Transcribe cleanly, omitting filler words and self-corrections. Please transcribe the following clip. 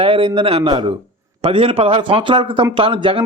తయారైందని అన్నారు. 15-16 సంవత్సరాల క్రితం తాను జగన్.